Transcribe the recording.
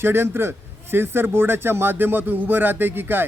षडयंत्र सेन्सर बोर्डाच्या माध्यमातून उभं राहते की काय?